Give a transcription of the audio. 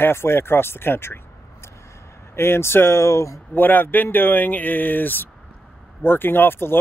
Halfway across the country. And so what I've been doing is working off the